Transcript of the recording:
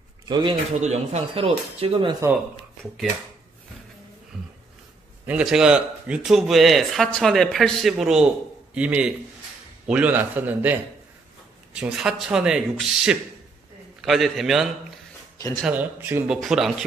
여기는 저도 영상 새로 찍으면서 볼게요. 그러니까 제가 유튜브에 4000에 80으로 이미 올려놨었는데 지금 4000에 60까지 되면 괜찮아요? 지금 뭐 불 안 켜고.